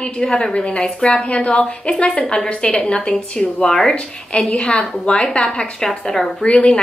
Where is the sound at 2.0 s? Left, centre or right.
Left.